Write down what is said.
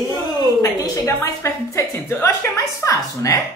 Eita, quem chegar mais perto de 700. Eu acho que é mais fácil, né?